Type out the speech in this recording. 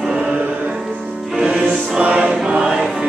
Despite my